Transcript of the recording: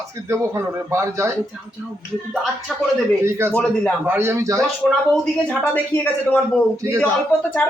আজকে দেবো ওখানে, বাড়ি যাই। যাও যাও, গিয়ে কিন্তু আচ্ছা করে দেবে। ঠিক আছে। বলে দিলাম। বাড়ি আমি যাই। তোমার সোনা বৌদিকে ঝাঁটা দেখিয়ে গেছে তোমার বউ, তুমি যদি ঠিক আছে। অল্প তো ছাড়।